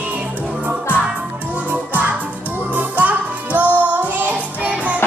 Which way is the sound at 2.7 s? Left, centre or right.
Right.